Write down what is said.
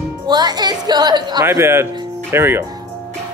What is going on? My bad. Here we go.